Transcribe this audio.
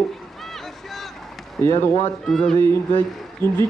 Et à droite, vous avez une